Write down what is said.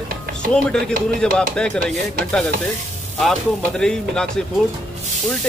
100 metre की दूरी जब आप तय करेंगे घंटाघर से, आपको मदुरई मीनाक्षी फूड उल्टे।